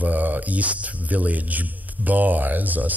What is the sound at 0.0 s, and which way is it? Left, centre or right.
Speech, right.